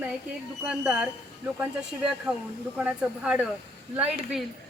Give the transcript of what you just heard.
नाही की एक दुकानदार लोकांच्या शिव्या खाऊन दुकानाचं भाडं, लाईट बिल.